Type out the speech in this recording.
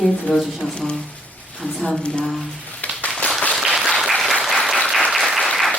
들어주셔서 감사합니다.